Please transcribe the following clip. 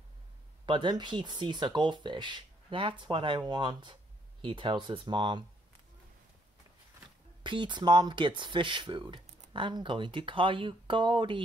But then Pete sees a goldfish. That's what I want, he tells his mom. Pete's mom gets fish food. I'm going to call you Goldie.